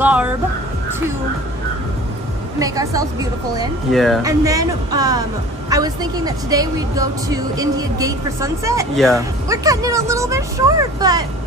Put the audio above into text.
Garb to make ourselves beautiful in. Yeah. And then I was thinking that today we'd go to India Gate for sunset. Yeah. We're cutting it a little bit short, but.